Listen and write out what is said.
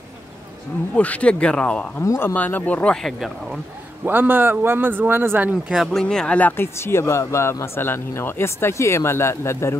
بۆ شتێک گەڕاوە، هەموو ئەمانە بۆ ڕۆحێک گەڕاون. و ئەمە وانەزانین کە بڵینێ علاقەی چییە بە مەسەلەن هینەوە. ئێستاکی ئێمە لە دەروون.